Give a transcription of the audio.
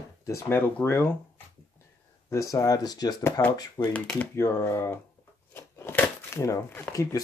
This metal grill. This side is just a pouch where you keep your, keep your